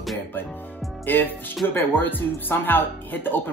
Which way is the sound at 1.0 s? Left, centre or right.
Left.